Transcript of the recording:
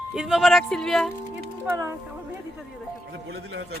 ঈদ মোবারক Sylvia. Eid মুবারক। আমার মেহেদিটা দিয়ে দেখো। বলে দিলে হয়তো।